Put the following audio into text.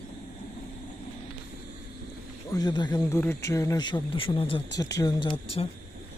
ওই যে দেখেন দূরে ট্রেনের শব্দ শোনা যাচ্ছে, ট্রেন যাচ্ছে।